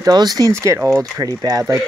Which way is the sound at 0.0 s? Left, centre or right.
Right.